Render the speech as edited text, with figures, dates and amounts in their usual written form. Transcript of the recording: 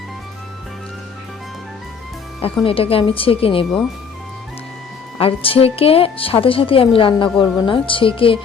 এখন এটাকে আমি ছেঁকে নেব। আর ছেঁকে সাথে সাথে আমি রান্না করব না, ছেঁকে।